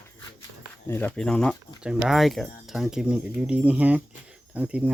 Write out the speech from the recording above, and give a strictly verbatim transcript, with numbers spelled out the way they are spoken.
นี่ล่ะพี่น้องเนาะจังได้ก็ทางคลิปนี้ก็อยู่ดีมีแฮงทางทีมงาน.